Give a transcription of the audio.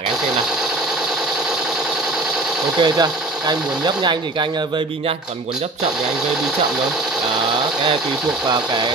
Các anh xem này. Ok chưa? Các anh muốn nhấp nhanh thì các anh VB nhanh, còn muốn nhấp chậm thì anh VB chậm thôi. Đó, cái này tùy thuộc vào cái.